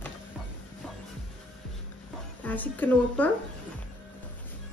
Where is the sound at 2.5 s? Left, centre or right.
Centre.